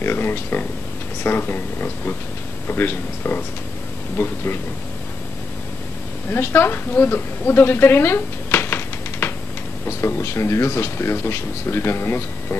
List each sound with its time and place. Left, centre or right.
0.0 s speech: left
6.3 s a woman's voice: left
9.8 s speech: left